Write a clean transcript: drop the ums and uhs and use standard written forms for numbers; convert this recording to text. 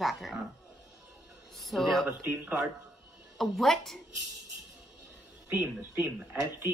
Tracker. So do they have a Steam card? A what? Steam, Steam, S-T.